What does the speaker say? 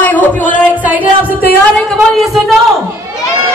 I hope you all are excited. आप सब तैयार हैं? Come on, yes or no?